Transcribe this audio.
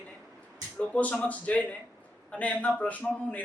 લોકો સમક્ષ જઈને અને એમના પ્રશ્નોનું.